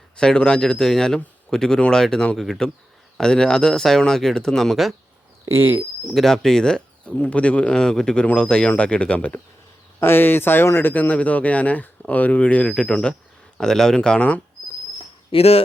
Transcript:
Side branch എടുത്തു കഴിഞ്ഞാലും കുറ്റിക്കുരുമുളകായിട്ട് നമുക്ക് കിട്ടും. അത് സയോണാക്കി എടുത്ത് നമുക്ക് ഈ ഗ്രാഫ്റ്റ് ചെയ്ത് പുതിയ കുറ്റിക്കുരുമുളക് തൈ ഉണ്ടാക്കി എടുക്കാൻ പറ്റും. ഈ സയോൺ എടുക്കുന്ന വിധമൊക്കെ ഞാൻ ഒരു വീഡിയോയിൽ ഇട്ടിട്ടുണ്ട്, അതെല്ലാവരും കാണണം. ഇത്.